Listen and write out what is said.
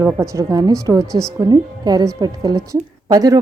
పచ్చడి కానీ స్టోర్ చేసుకుని క్యారేజ్ పట్టుకెళ్ళచ్చు. 10.